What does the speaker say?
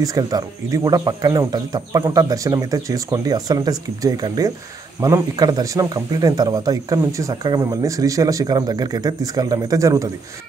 తీసుకెళ్తారు. ఇది కూడా పక్కనే ఉంటుంది. తప్పకుండా దర్శనం అయితే చేసుకోండి, అస్సలంటే స్కిప్ చేయకండి. మనం ఇక్కడ దర్శనం కంప్లీట్ అయిన తర్వాత ఇక్కడ నుంచి చక్కగా మిమ్మల్ని శ్రీశైల శిఖరం దగ్గరికి అయితే తీసుకెళ్ళడం అయితే జరుగుతుంది.